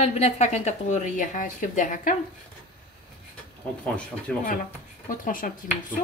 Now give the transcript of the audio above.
البنات هكا نقطعوا الريحة الكبده هكا. On tranche un petit morceau. Voilà, on tranche un petit morceau.